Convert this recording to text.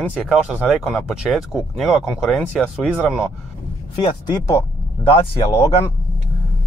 Kao što sam rekao na početku, njegova konkurencija su izravno Fiat Tipo, Dacia Logan.